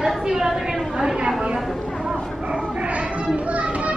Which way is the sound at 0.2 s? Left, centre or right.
Centre.